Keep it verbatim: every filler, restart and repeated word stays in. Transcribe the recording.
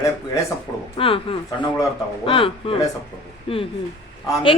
ಎಳೆ ಎಳೆ ಸೊಪ್ಪು ಕೊಡ್ಬೇಕು. ಹಾಂ ಹಾಂ ಸಣ್ಣ ಹುಳ ಇರ್ತಾವ ಅವು, ಎಳೆ ಸೊಪ್ಪು ಕೊಡ್ಬೇಕು. ಹ್ಞೂ ಹ್ಞೂ. ಆಮೇಲೆ.